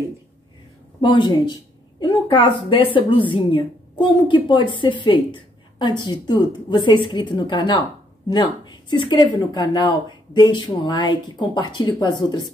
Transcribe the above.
Bom, gente, e no caso dessa blusinha, como que pode ser feito? Antes de tudo, você é inscrito no canal? Não? Se inscreva no canal, deixe um like, compartilhe com as outras.